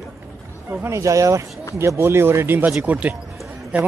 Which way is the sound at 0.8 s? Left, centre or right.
Right.